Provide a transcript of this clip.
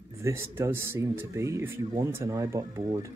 This does seem to be, if you want an iBot board